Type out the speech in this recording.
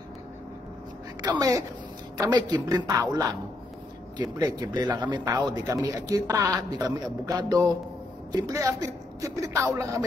Kami, simpleng tao lang. Simple, simple lang kami tao. Di kami akita, di kami abogado. Simple, simple tao lang kami.